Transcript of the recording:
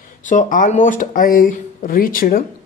So almost I reached.